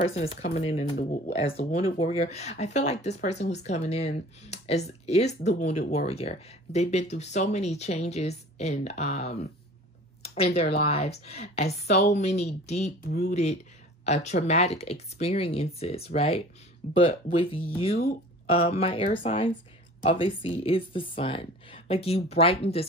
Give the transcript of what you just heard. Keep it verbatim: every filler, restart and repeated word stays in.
Person is coming in, in the, as the wounded warrior. I feel like this person who's coming in is, is the wounded warrior. They've been through so many changes in, um, in their lives and so many deep-rooted uh, traumatic experiences, right? But with you, uh, my air signs, all they see is the sun. Like, you brighten this